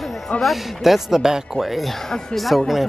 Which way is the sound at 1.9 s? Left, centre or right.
Centre.